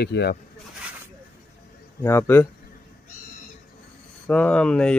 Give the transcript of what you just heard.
देखिए आप यहाँ पे सामने।